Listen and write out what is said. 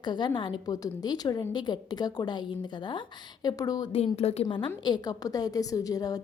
చక్కగా నానిపోతుంది. చూడండి, గట్టిగా కూడా అయ్యింది కదా. ఇప్పుడు దీంట్లోకి మనం ఏ కప్పుతో అయితే సూజీ రవ్వ